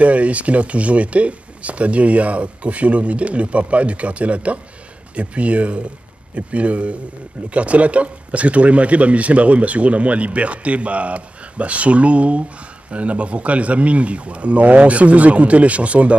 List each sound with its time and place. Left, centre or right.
0.0 s speech: right